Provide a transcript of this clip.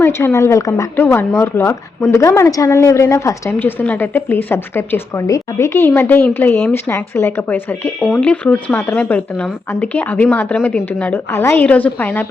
My channel, welcome back to one more vlog. ముందుగా మన ఛానల్ని ఎవరైనా ఫస్ట్ టైం చూస్తున్నట్టయితే ప్లీజ్ సబ్స్క్రైబ్ చేసుకోండి. అభికి ఈ మధ్య ఇంట్లో ఏమి స్నాక్స్ లేకపోయేసరికి ఓన్లీ ఫ్రూట్స్ మాత్రమే పెడుతున్నాం, అందుకే అవి మాత్రమే తింటున్నాడు. అలా ఈరోజు పైనాపిల్.